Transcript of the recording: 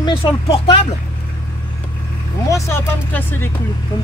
Sur le portable, moi ça va pas me casser les couilles. Comme